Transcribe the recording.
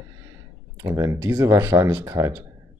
Und wenn diese Wahrscheinlichkeit